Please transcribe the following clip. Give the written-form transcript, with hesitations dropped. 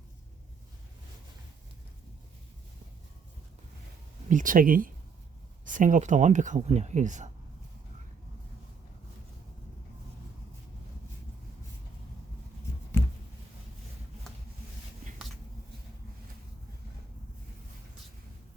밀착이 생각보다 완벽하군요. 여기서.